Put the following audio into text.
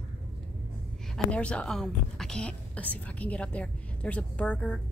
And there's a, I can't, let's see if I can get up there. There's a Burger.